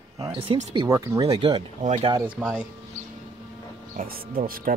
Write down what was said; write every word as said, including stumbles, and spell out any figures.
All right, it seems to be working really good. All I got is my uh, little scrap.